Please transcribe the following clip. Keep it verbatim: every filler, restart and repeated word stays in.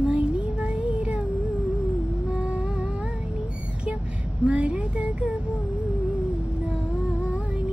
മണിവൈരം മാണിക്യം മരതകവും.